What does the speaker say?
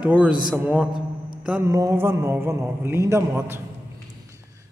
Essa moto tá nova, nova, nova. Linda moto.